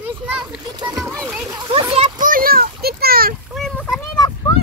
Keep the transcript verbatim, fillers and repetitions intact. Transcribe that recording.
Pusi Apollo, kita. Uy, mo kanina.